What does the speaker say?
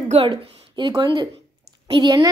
Card. இதுக்கு வந்து இது என்ன.